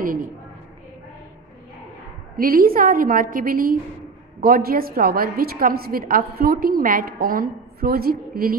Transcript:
Lily. Lilies are remarkably gorgeous flower which comes with a floating mat on floating lily.